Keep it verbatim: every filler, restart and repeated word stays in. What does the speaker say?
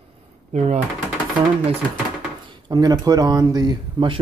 They're uh, firm, nice and firm. I'm gonna put on the mushroom.